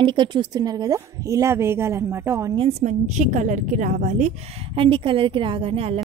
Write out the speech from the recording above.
And ఇక్కడ చూస్తున్నారు కదా, ఇలా వేగాలన్నమాట. ఆనియన్స్ మంచి కలర్కి రావాలి. అండ్ ఈ కలర్కి రాగానే అల్లం